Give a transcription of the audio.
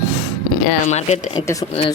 Market একটা।